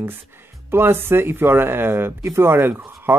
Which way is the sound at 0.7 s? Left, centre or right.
Right.